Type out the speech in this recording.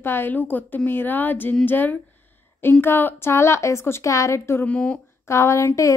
ఉల్లిపాయలు, కొత్తిమీర, జింజర్, ఇంకా చాలా వేసుకోవచ్చు. క్యారెట్ తురుము కావాలంటే.